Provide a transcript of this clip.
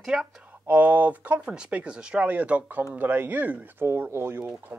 Of conferencespeakersaustralia.com.au for all your